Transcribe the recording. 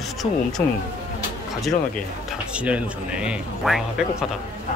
스토브 엄청 가지런하게 다 진열해 놓으셨네. 와, 빼곡하다.